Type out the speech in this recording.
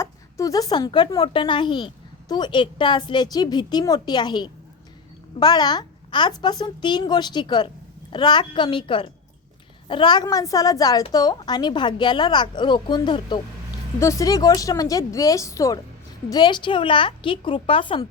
तुझं संकट मोठं नाही, तू एकटा असल्याची भीती मोठी आहे. बाळा, आजपासून तीन गोष्टी कर. राग कमी कर. राग माणसाला जाळतो आणि भाग्याला रोखून धरतो. दुसरी गोष्ट म्हणजे द्वेष सोड. द्वेष ठेवला की कृपा संपते.